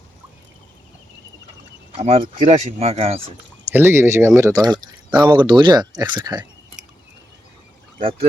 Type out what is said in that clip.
আমার কেরাসিন মাখা আছে। হেলে কি বেশি আমি তো না, তা আমাকে দোজা একসাথে খায়। রাত্রে।